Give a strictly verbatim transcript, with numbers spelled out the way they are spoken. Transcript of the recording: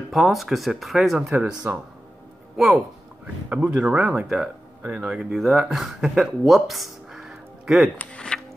Je pense que c'est très intéressant. Whoa! I moved it around like that. I didn't know I could do that. Whoops. Good.